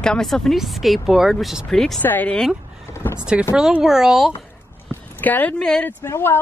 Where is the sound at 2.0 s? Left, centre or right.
Left.